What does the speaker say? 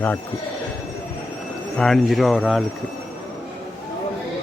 ராக்கு 15 ரூபா ஒரு ஆளுக்கு.